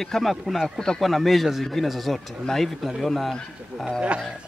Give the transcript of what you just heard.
Kama kutakuwa na measures zingine zozote, na hivi tunavyoona.